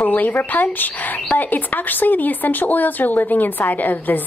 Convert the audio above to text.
Flavor Punch, but it's actually the essential oils are living inside of the